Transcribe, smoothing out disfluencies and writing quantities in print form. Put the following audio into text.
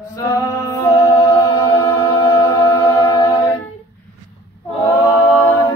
Side. On.